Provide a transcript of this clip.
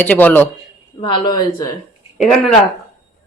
হয়েছে বলো। ভালো হয়েছে। এখানে রাখ।